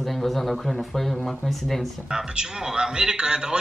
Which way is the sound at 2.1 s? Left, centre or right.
Centre.